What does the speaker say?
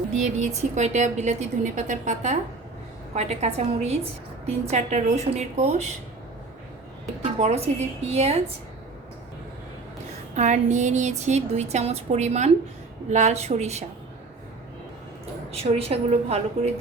দিয়ে দিয়েছি কয়টা বিলাতি ধনেপাতার পাতা, কয়টা কাঁচামরিচ, 3-4টা রসুনের কোষ, একটি বড় সাইজের পেঁয়াজ, আর নিয়ে নিয়েছি 2 চামচ পরিমাণ লাল সরিষা। সরিষাগুলো ভালো করে